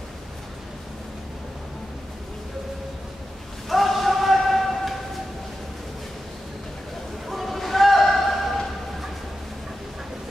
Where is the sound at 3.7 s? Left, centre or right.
Centre.